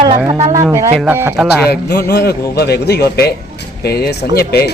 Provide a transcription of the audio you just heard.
Laj qhab tab laj pem. Hnub kuv vaj ve kuv twb yuav pem, pem xov nyiaj pem.